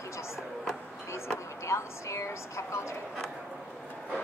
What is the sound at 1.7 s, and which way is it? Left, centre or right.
A woman's voice, left.